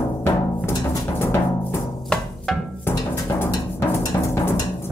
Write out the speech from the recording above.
(no speech)